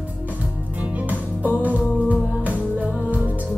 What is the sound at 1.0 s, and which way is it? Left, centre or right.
Music, right.